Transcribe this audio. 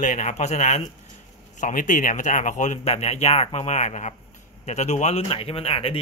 เลยนะครับ เพราะฉะนั้น 2 มิติเนี่ยมันจะอ่านบาร์โค้ดแบบนี้ยากมากๆนะครับ เดี๋ยวจะดูว่ารุ่นไหนที่มันอ่านได้ดี